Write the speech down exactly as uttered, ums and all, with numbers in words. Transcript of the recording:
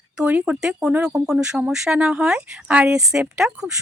তৈরি করতে কোনো রকম কোনো সমস্যা না হয় আর এর শেপটা খুব।